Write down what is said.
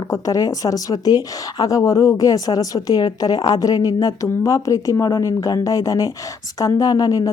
ಮಾಡ್ಕೋತಾರೆ ಸರಸ್ವತಿ. ಆಗ ವರುಗೆ ಸರಸ್ವತಿ ಹೇಳ್ತಾರೆ, ಆದರೆ ನಿನ್ನ ತುಂಬ ಪ್ರೀತಿ ಮಾಡೋ ನಿನ್ನ ಗಂಡ ಇದ್ದಾನೆ ಸ್ಕಂದನ, ನಿನ್ನ.